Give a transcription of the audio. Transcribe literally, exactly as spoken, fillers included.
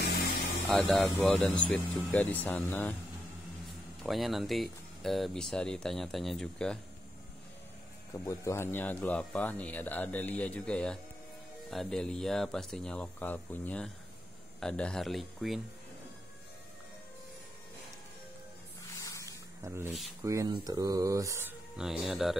Ada Golden Sweet juga di sana. Pokoknya nanti eh, bisa ditanya-tanya juga kebutuhannya aglo apa. Nih ada Adelia juga ya. Adelia pastinya lokal punya. Ada Harley Quinn. Harley Quinn terus. Nah ini ada